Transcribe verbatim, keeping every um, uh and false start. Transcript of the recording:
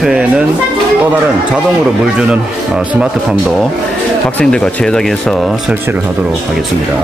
에는 또 다른 자동으로 물 주는 어, 스마트팜도 학생들과 제작해서 설치를 하도록 하겠습니다.